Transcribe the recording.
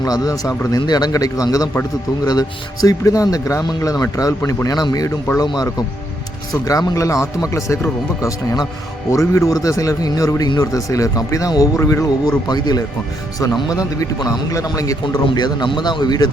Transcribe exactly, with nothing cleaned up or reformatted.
அதுதான் சாப்பிட்றது. எந்த இடம் கிடைக்குதோ அங்கே தான் படுத்து தூங்குறது. ஸோ இப்படி தான் அந்த கிராமங்களை நம்ம ட்ராவல் பண்ணி போகணும். ஏன்னா மேடும் பள்ளமாக இருக்கும். ஸோ கிராமங்களெல்லாம் ஆத்துமாக்களை சேர்க்குறது ரொம்ப கஷ்டம். ஏன்னா ஒரு வீடு ஒரு திசையில் இருக்கும், இன்னொரு வீடு இன்னொரு திசையில் இருக்கும். அப்படி தான் ஒவ்வொரு வீடும் ஒவ்வொரு பகுதியில் இருக்கும். ஸோ நம்ம தான் அந்த வீட்டுக்கு போகணும். அவங்கள நம்மளை இங்கே கொண்டு வர முடியாது. நம்ம தான் அவங்க வீடை.